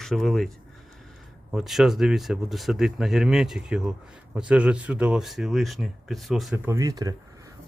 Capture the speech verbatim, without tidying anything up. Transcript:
Шевелить. От зараз, дивіться, буду садити на герметик його. Оце ж отсюда всі лишні підсоси повітря.